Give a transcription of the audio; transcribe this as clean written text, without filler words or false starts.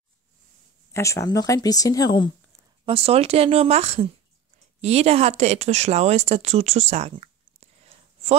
Er schwamm noch ein bisschen herum. Was sollte er nur machen? Jeder hatte etwas Schlaues dazu zu sagen.